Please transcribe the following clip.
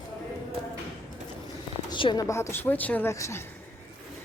Що набагато швидше і легше.